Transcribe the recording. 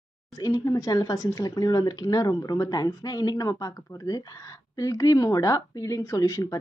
இன்றைக்கி நம்ம channel first time select பண்ணி வந்திருக்கீங்கன்னா ரொம்ப ரொம்ப தேங்க்ஸ்ங்க. இன்றைக்கி நம்ம பார்க்க போகிறது பில்கிரிமோட பீலிங் சொல்யூஷன்.